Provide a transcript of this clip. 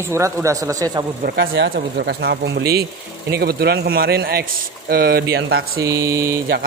Surat udah selesai cabut berkas ya, cabut berkas nama pembeli. Ini kebetulan kemarin ex Dian Taksi Jakarta.